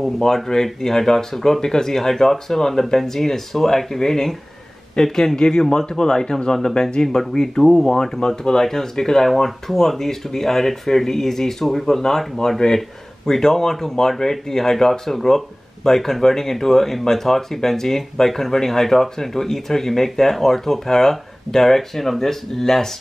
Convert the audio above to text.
Moderate the hydroxyl group because the hydroxyl on the benzene is so activating, it can give you multiple items on the benzene, but we do want multiple items because I want two of these to be added fairly easy, so we will not moderate. We don't want to moderate the hydroxyl group by converting into a methoxybenzene. By converting hydroxyl into ether, you make that ortho-para direction of this less.